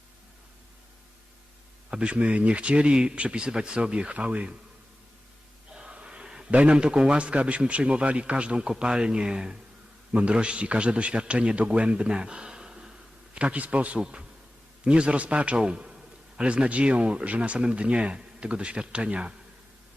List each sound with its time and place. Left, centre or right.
1.9 s a man's voice: right
5.7 s a sound: centre
6.5 s a man's voice: right
13.3 s a man's voice: right